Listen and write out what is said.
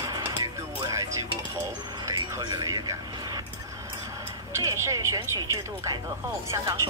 亦都會係照顧好地區嘅利益嘅。這也是選舉制度改革後，香港首。